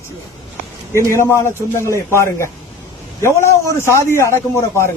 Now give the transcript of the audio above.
என் இனமான சொந்தங்களை பாருங்க, எவ்வளவு ஒரு சாதிய அடக்குமுறை பாருங்க.